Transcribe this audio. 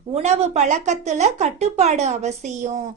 உணவு பழக்கத்துல கட்டுப்பாடு அவசியம்.